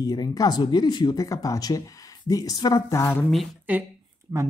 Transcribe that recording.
In caso di rifiuto è capace di sfrattarmi e